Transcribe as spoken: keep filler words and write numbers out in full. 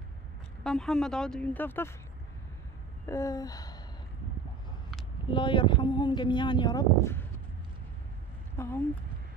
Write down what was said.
محمد عضوي طفل. آه الله يرحمهم جميعا يا رب. اهم.